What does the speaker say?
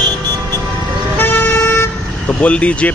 तो बोल दीजिए।